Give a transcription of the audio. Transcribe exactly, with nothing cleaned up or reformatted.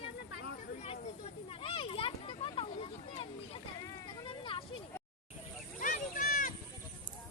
এই একটা কথা, হুজুর তো এমনি গেছে, এখন এমনি আসেনি।